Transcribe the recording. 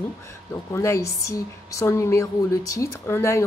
Donc on a ici son numéro, le titre, on a une